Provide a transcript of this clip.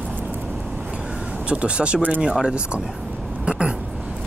ちょっと久しぶりにあれですかね。